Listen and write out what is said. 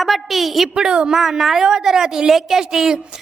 కాబట్టి ఇప్పుడు మా 4వ తరగతి లేకేశ్రీ.